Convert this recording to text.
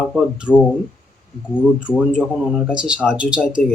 তারপর দ্রোণ, গুরু দ্রোণ যখন ওনার কাছে সাহায্য চাইতে।